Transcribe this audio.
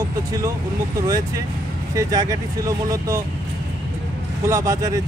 উন্মুক্ত ছিল, উন্মুক্ত রয়েছে। সেই জায়গাটি ছিল মূলত খোলা বাজারের।